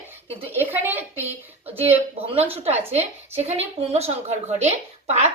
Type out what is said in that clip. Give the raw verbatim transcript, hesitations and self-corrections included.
কিন্তু এখানে একটি যে ভগ্নাংশটা আছে সেখানে পূর্ণ সংখ্যার ঘরে পাঁচ।